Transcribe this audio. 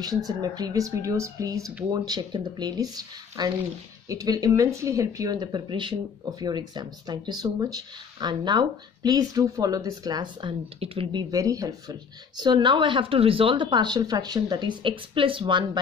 In my previous videos, please go and check in the playlist and it will immensely help you in the preparation of your exams. Thank you so much. And now please do follow this class and it will be very helpful. So now I have to resolve the partial fraction, that is x plus 1 by